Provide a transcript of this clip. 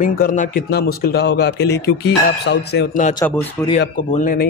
करना कितना मुश्किल रहा होगा आपके लिए, क्योंकि आप साउथ से उतना अच्छा भोजपुरी आपको बोलने नहीं।